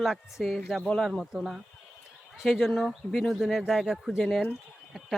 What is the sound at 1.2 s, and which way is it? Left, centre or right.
Speech, centre.